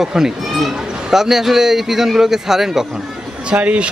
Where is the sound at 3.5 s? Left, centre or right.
Right.